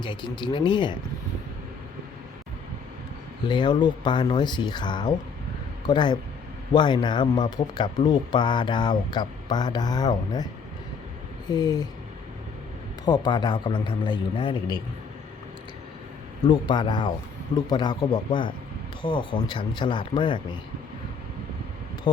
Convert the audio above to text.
ใหญ่จริงๆนะเนี่ย แล้วลูกปลาน้อยสีขาว ก็ได้ว่ายน้ำมาพบกับลูกปลาดาวกับปลาดาวนะ เฮ้พ่อปลาดาวกำลังทำอะไรอยู่นะเด็กๆ ลูกปลาดาวก็บอกว่า พ่อของฉันฉลาดมากนี่